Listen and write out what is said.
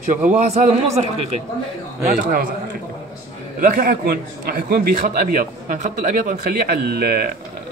شوف، هو هذا مو مصدر حقيقي، ما أعتقد هذا مصدر حقيقي. ذاك راح يكون بخط أبيض، فالخط الأبيض نخليه على.